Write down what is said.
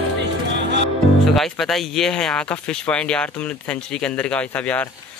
So guys पता है ये है यहाँ का फिश पॉइंट यार, तुमने सेंचुरी के अंदर का सब यार।